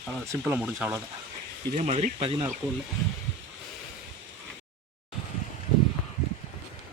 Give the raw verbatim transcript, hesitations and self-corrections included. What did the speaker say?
அவ்வளோ சிம்பிளாக முடிஞ்சு, அவ்வளோதான். இதே மாதிரி பதினாறு போடணும்.